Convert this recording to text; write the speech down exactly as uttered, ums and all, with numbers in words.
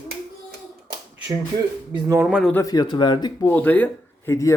Çünkü biz normal oda fiyatı verdik. Bu odayı hediye.